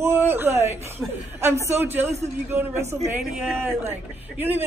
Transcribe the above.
What? Like, I'm so jealous of you going to WrestleMania. And, like, you don't even